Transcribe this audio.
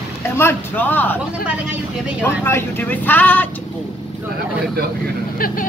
Monjrot. Wong sing paling ayu dhewe ya. Wong ayu dhewe sak Cepu. Wedok ngono.